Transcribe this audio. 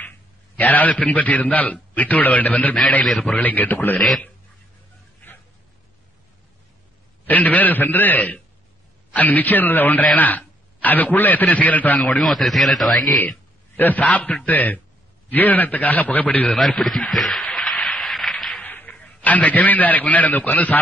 யாராவது பின்பற்றி இருந்தால் விட்டுவிட வேண்டும் என்று மேடையில் இருப்பவர்களை கேட்டுக்கொள்கிறேன். ரெண்டு பேரும் சென்று அந்த மிச்சம் இருந்ததை ஒன்றேனா அதுக்குள்ள எத்தனை சிகரெட் வாங்க முடியுமோ அத்தனை சிகரெட்டை வாங்கி இதை சாப்பிட்டுட்டு ஜீரணத்துக்காக புகைப்பிடிக்கிற மாதிரி பிடிச்சுக்கிட்டு அந்த ஜமீன்தாருக்கு முன்னாடி வந்து உட்கார்ந்து.